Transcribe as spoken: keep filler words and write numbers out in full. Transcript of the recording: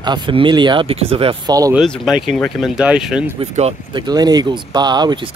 Are familiar because of our followers making recommendations. We've got the Gleneagles Bar, which is